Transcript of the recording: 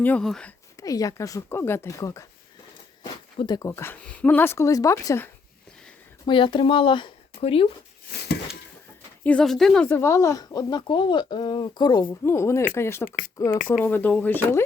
Нього. Та й я кажу, Кога та й Гога. Буде Гога. У нас колись бабця моя тримала корів і завжди називала однаково корову. Ну, вони, звісно, корови довго й жили.